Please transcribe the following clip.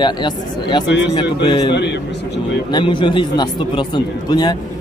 Já jsem s tím jakoby, nemůžu říct na 100% úplně.